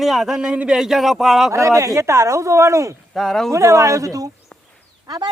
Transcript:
આધાર નહીં ને બેસી ગયા છો પાળા કરવાથી. અરે બે તારે હું જોવાનું? તારા હું હું લેવા આવ્યો છું તું? આ.